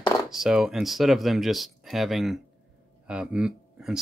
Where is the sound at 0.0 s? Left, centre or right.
Centre.